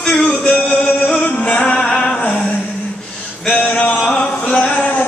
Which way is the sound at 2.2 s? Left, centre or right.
Left.